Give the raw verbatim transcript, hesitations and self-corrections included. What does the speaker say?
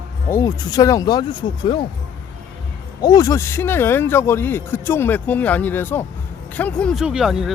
어우, 주차장도 아주 좋고요. 어우, 저 시내 여행자 거리 그쪽 메콩이 아니라서 캠콩 쪽이 아니라서.